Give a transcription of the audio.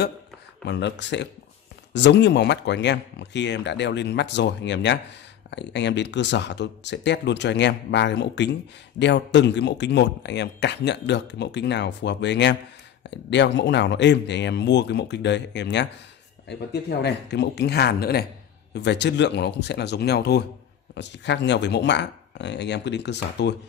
Mà nó sẽ giống như màu mắt của anh em mà khi em đã đeo lên mắt rồi anh em nhé. Anh em đến cơ sở tôi sẽ test luôn cho anh em ba cái mẫu kính, đeo từng cái mẫu kính một, anh em cảm nhận được cái mẫu kính nào phù hợp với anh em, đeo mẫu nào nó êm thì anh em mua cái mẫu kính đấy anh em nhé. Và tiếp theo này, cái mẫu kính Hàn nữa này, về chất lượng của nó cũng sẽ là giống nhau thôi, nó chỉ khác nhau về mẫu mã. Anh em cứ đến cơ sở tôi.